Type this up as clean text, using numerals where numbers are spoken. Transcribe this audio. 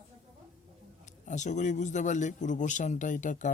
আশা করি বুঝতে পারলে পুরো পোর্শনটা এটা কার।